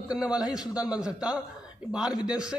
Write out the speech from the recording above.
करने वाला ही सुल्तान बन सकता। बाहर विदेश से।